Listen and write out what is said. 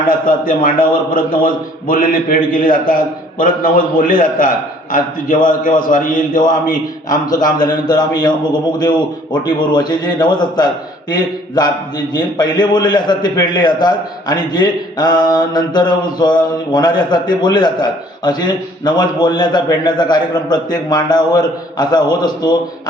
असतात, त्या मांडावर परत नवस बोललेले फेड केले जातात, परत नवस बोलले जातात. आज जेव्हा केव्हा स्वारी येईल तेव्हा आम्ही आमचं काम झाल्यानंतर आम्ही अमुक अमुक देऊ, ओटी भरू, असे जे नवस असतात ते जे पहिले बोललेले असतात ते फेडले जातात आणि जे नंतर होणारे असतात ते बोलले जातात. असे नवस बोलण्याचा फेडण्याचा कार्यक्रम प्रत्येक मांडावर असा होत असतो.